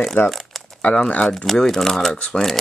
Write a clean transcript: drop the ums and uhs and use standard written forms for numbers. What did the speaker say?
I really don't know how to explain it.